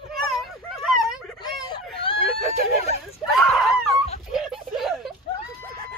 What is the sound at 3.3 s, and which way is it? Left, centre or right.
Screaming, centre.